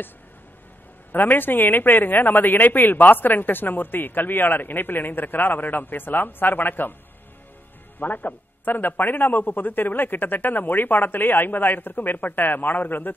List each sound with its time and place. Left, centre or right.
1.1 s a woman's voice: left
8.0 s a woman's voice: left